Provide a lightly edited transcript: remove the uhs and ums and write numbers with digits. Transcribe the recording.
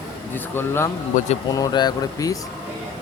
জিজ্ঞেস করলাম, বলছে 15 টাকা করে পিস।